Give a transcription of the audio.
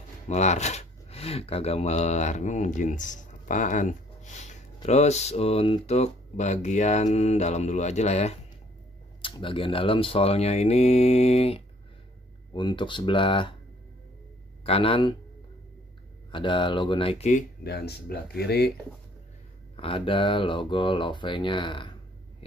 Melar. Kagak melar, emang jeans apaan. Terus untuk bagian dalam dulu aja lah ya. Bagian dalam solnya ini untuk sebelah kanan ada logo Nike dan sebelah kiri ada logo Love-nya.